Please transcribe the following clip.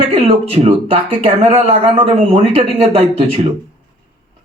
লোক ছিল, তাকে ক্যামেরা লাগানোর এবং মনিটরিং এর দায়িত্ব ছিল।